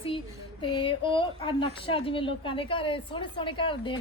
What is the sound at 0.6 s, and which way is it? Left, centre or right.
A woman's voice, centre.